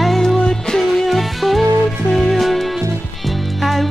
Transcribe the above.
I would be a fool for you. I